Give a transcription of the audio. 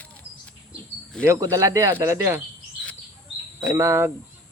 Lihok ko dala dia, dala dia. Kay mag.